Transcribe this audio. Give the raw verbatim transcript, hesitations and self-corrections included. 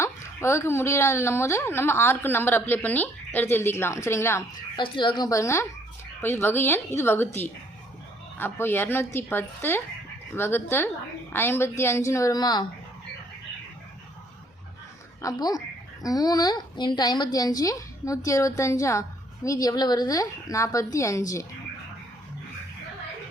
வகுக்க முடியலன்னும் போது நம்ம ஆறுக்கு நம்பர் அப்ளை பண்ணி எடுத்து எழுதிக்கலாம். சரிங்களா? ஃபஸ்ட்டு வகுக்க பாருங்கள். இப்போ இது வகு எண், இது வகுத்தி. அப்போது இரநூத்தி பத்து வகுத்தல் ஐம்பத்தி அஞ்சுன்னு வருமா? அப்போது மூணு இன்ட்டு ஐம்பத்தி அஞ்சு நூற்றி அறுபத்தஞ்சா? மீதி எவ்வளோ வருது? நாற்பத்தி அஞ்சு.